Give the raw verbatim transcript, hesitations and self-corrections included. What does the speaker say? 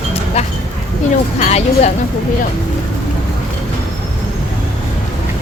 ไป พี่นกขาอยู่เบื้องนะคุณพี่น้อง.